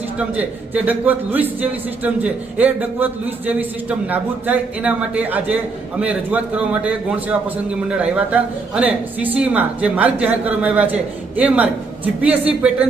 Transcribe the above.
System છે, જે Duckworth Louis જેવી સિસ્ટમ છે, એ ડકવર્થ લુઈસ જેવી સિસ્ટમ નાબૂદ થાય એના માટે આજે અમે રજૂઆત કરવા માટે ગૌણ સેવા પસંદગી મંડળ આવ્યા હતા. અને સીસીમાં જે માર્ક જાહેર કરવામાં આવ્યા છે એ mark GPSC pattern.